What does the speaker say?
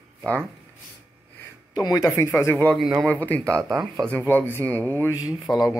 Tá? Tô muito afim de fazer vlog não, mas vou tentar, tá? Fazer um vlogzinho hoje, falar alguma